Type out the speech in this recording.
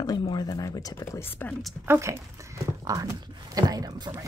More than I would typically spend. Okay, on an item for my